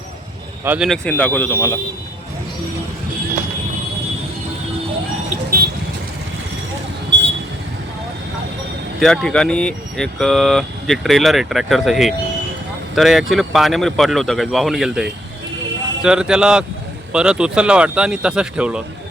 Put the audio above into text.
अजून एक सीन दाखवतो तुम्हाला. त्या ठिकाणी एक जे ट्रेलर आहे ट्रॅक्टरचं हे, तर ॲक्च्युली पाण्यामध्ये पडलं होतं काही, वाहून गेलं ते, तर त्याला परत उचललं वाटतं आणि तसंच ठेवलं.